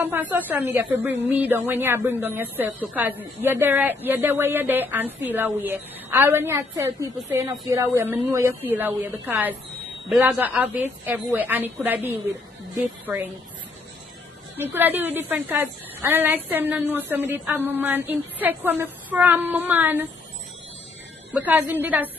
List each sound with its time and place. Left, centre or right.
0.0 s a woman's voice: centre
14.6 s a woman's voice: centre
21.3 s a woman's voice: centre